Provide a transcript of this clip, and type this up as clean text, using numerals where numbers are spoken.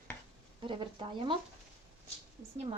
Перевертаємо, знімаємо.